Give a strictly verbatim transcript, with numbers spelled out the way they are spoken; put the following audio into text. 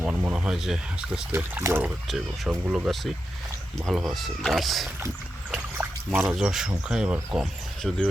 আমার মনে হয় যে আস্তে আস্তে বড় হচ্ছে এবং সবগুলো গাছই ভালো আছে। গাছ মারা যাওয়ার সংখ্যা এবার কম, যদিও।